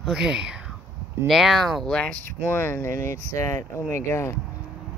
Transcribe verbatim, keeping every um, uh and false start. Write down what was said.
Okay, now last one, and it's at, oh my god.